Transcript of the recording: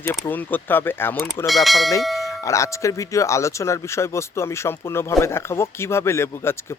যে প্রুন করতে হবে এমন কোনো ব্যাপার নেই। আর আজকের ভিডিও আলোচনার বিষয়বস্তু আমি সম্পূর্ণভাবে দেখাবো কিভাবে লেবু গাছকে।